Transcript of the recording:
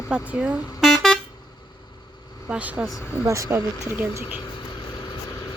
Kapatıyor. Başka bir tır gelecek.